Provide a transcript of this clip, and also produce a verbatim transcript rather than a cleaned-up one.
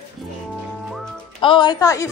Oh, I thought you